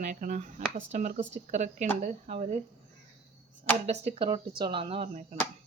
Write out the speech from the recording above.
പറഞ്ഞേക്കണം. ആ കസ്റ്റമർക്ക് സ്റ്റിക്കറൊക്കെ ഉണ്ട്, അവർ അവരുടെ സ്റ്റിക്കർ ഒട്ടിച്ചോളാമെന്നാണ് പറഞ്ഞേക്കണം.